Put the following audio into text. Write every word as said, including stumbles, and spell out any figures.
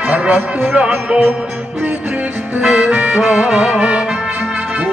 Arrastrando mi tristeza.